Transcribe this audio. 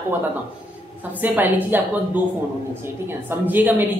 आपको बताता हूँ। सबसे पहली चीज, आपको दो फोन होने चाहिए, ठीक है ना, समझिएगा मेरी।